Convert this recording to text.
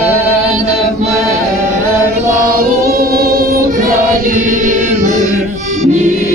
Не вмерла України.